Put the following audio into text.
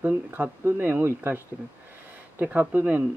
カップ麺を活かしてる。で、カップ麺。